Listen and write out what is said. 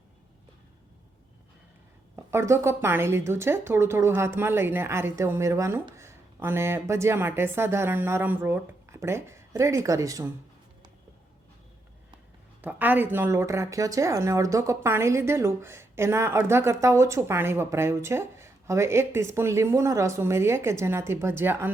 અડધો કપ પાણી લીધું છે. થોડું થોડું હાથમાં લઈને આ રીતે ઉમેરવાનું અને ભજીયા માટે સાધારણ નરમ લોટ આપણે રેડી કરીશું. તો આ રીતનો લોટ રાખ્યો છે અને અડધો કપ પાણી લીધેલું, એના અડધા કરતાં ઓછું પાણી વપરાયું છે. હવે 1 ટીસ્પૂન લીંબુનો રસ ઉમેરીએ કે જેનાથી ભજીયા.